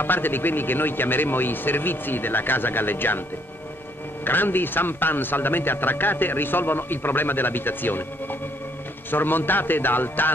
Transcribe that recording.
Parte di quelli che noi chiameremmo i servizi della casa galleggiante. Grandi sampan saldamente attraccate risolvono il problema dell'abitazione. Sormontate da altane.